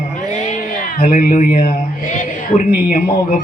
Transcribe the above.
హల్లెలూయా. ఊరి నీ అమ్మ ఒక.